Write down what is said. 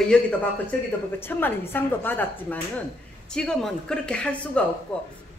여기도 받고 저기도 받고 1,000만 원 이상도 받았지만은 지금은 그렇게 할 수가 없고.